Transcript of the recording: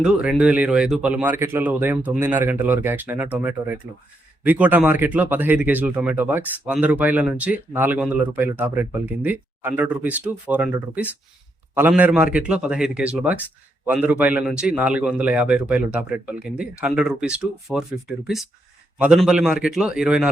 2025 పలు మార్కెట్లలో ఉదయం 9:30 గంటల వరకు యాక్షన్ అయిన టొమాటో రేట్లు. వికోటా మార్కెట్లో 15 కేజీల టొమాటో బాక్స్ 100 రూపాయల నుంచి 400 రూపాయలు టాప్ రేట్ పలికింది. 100 rupees to 400 rupees. Palamaner మార్కెట్లో 15 కేజీల బాక్స్ 100 రూపాయల నుంచి 450 రూపాయలు టాప్ రేట్ పలికింది. 100 rupees to 450 rupees. Madanapalle మార్కెట్లో 24.